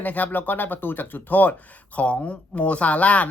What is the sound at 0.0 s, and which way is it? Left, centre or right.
Speech, left.